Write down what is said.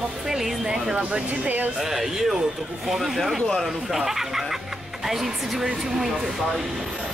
Feliz, né? Pelo amor de Deus. É, e eu tô com fome até agora, no caso, né? A gente se divertiu muito.